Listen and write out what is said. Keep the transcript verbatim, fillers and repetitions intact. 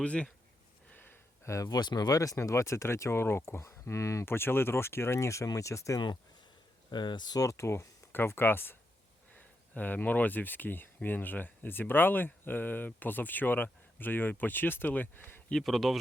Друзі, восьме вересня двадцять третього року. Почали трошки раніше ми частину сорту Кавказ Морозівський, він же зібрали позавчора, вже його і почистили і продовжили.